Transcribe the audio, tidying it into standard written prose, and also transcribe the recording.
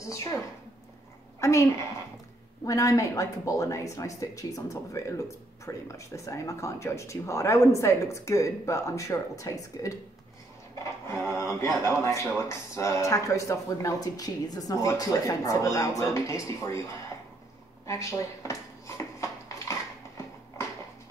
Is true. I mean, when I make like a bolognese and I stick cheese on top of it, it looks pretty much the same. I can't judge too hard. I wouldn't say it looks good, but I'm sure it'll taste good. Yeah, that one actually looks... Taco stuffed with melted cheese. There's nothing too offensive about it. Will be tasty for you. Actually.